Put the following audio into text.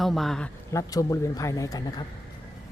เข้ามารับชมบริเวณภายในกันนะครับ